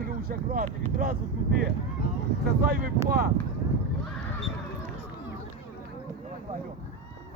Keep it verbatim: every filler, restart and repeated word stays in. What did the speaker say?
Вже грати, відразу туди. Це зайвий пас. Давай, давай, Льох.